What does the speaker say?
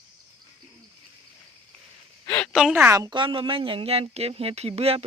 ต้องถามก่อนว่าแม่นหยัง ย่านเก็บเห็ดผีเบื่อไป